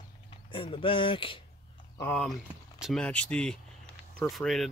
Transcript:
And the back, to match the perforated